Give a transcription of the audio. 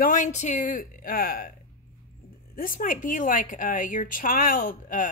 Going to, this might be like your child.